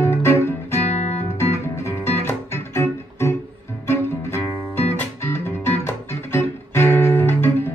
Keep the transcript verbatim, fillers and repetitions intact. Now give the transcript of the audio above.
(no speech)